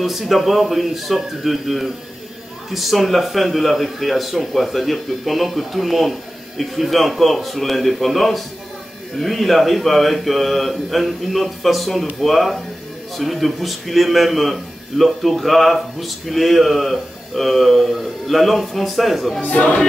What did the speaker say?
Aussi d'abord une sorte de qui sonne la fin de la récréation, quoi. C'est-à-dire que pendant que tout le monde écrivait encore sur l'indépendance, lui, il arrive avec une autre façon de voir, celui de bousculer même l'orthographe, bousculer la langue française.